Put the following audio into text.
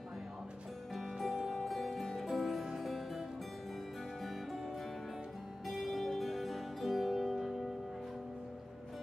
(no speech)